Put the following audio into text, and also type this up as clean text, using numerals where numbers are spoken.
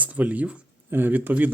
Стволів. Відповідно.